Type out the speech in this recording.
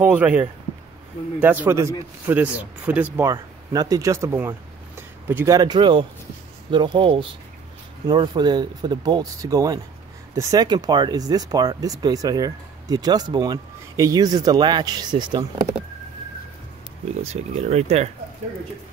Holes right here. That's for this bar, not the adjustable one. But you got to drill little holes in order for the bolts to go in. The second part is this part, this base right here, the adjustable one. It uses the latch system. Let me go see if I can get it right there.